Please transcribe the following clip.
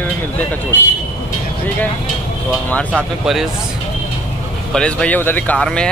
मिलते हैं कचौड़ी, ठीक है। तो हमारे साथ में परेश भैया उधर ही कार में है।